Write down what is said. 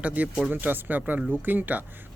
দিয়ে পরবেন, trust me, আপনার লুকিংটা।